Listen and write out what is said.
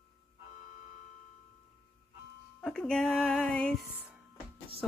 Okay guys. So,